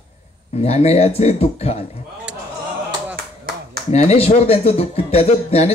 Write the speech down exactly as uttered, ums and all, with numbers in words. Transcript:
ज्ञानयाचे दुःख आले. ज्ञानेश्वर त्यांचं दुःख, त्याचं ज्ञानेश्वर.